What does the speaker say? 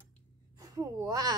Wow.